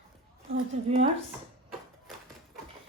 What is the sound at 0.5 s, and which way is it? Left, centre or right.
Speech, centre.